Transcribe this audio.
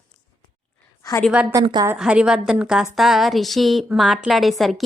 హరివర్ధన్ కాస్త రిషి మాట్లాడేసరికి.